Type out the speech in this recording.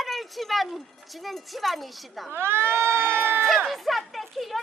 집안 지낸 집안이시다. 최지사 때.